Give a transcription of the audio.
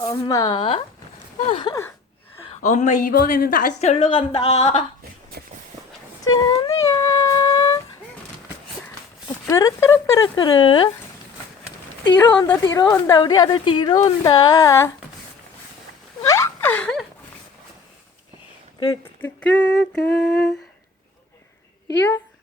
엄마. 엄마 이번에는 다시 절로 간다. 준우야. 끄르끄르끄르끄르. 뒤로 온다, 뒤로 온다. 우리 아들 뒤로 온다. 끄끄끄끄. 이리 와.